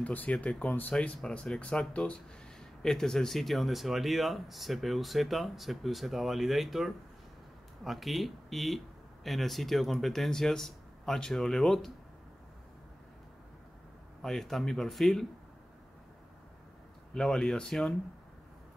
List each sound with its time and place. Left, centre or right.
0.0 s speech: left
14.2 s speech: centre
17.1 s speech: centre